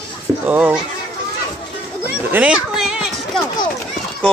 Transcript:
Oh. Ini? Ciko.